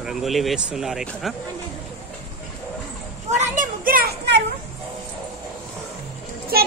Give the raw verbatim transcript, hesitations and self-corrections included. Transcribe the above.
రంగోలీ వేస్తున్నారు ఇక్కడ. చూడండి, ముగ్గురు వేస్తున్నారు.